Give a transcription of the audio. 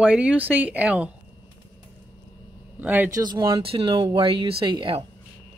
Why do you say L? I just want to know why you say L.